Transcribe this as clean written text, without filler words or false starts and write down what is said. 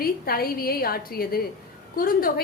தலைவியை ஆற்றியது. குறுந்தொகை.